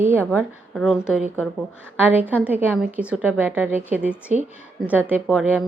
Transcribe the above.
আবার রোল তৈরি করব। আর এখান থেকে আমি কিছুটা ব্যাটার রেখে দিচ্ছি, যাতে পরে আমি।